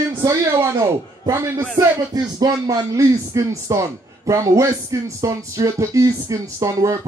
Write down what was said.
So here we now. From in the 70s, gunman Lee Kingston. From West Kingston straight to East Kingston, work.